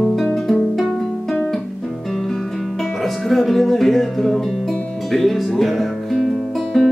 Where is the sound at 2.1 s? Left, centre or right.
Centre.